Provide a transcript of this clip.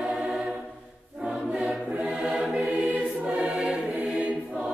From their prairies waving.